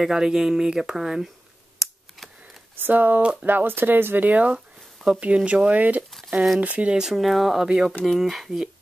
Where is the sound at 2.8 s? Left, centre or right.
Right.